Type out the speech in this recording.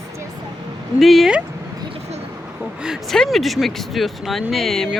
İstiyorsan. Neye? Telefonu. Sen mi düşmek istiyorsun annem?